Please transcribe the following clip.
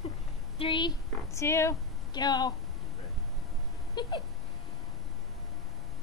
3, 2, go.